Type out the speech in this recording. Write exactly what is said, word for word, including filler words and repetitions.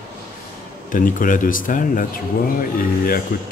T'as Nicolas de Staël, là, tu vois, et à côté.